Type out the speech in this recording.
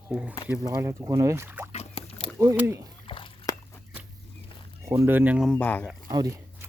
โอ้เรียบร้อยแล้วทุกคนเอ้ย เอ้ย คนเดินยังลำบากอ่ะ เอาดิ